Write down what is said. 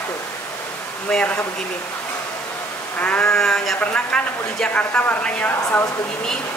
Tuh, merah begini. Nah, nggak pernah kan nemu di Jakarta warnanya saus begini.